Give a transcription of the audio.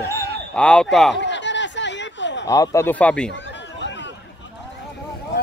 Falta. Falta do Fabinho.